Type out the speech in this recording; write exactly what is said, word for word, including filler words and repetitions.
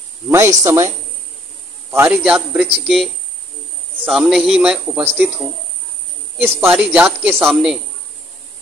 मैं इस समय पारिजात वृक्ष के सामने ही मैं उपस्थित हूँ। इस पारिजात के सामने।